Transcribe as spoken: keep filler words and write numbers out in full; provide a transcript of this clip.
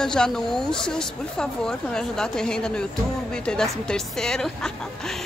De anúncios, por favor, para me ajudar a ter renda no YouTube, ter décimo terceiro.